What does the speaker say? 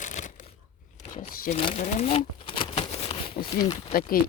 Зараз ще наберемо. Ось він тут такий.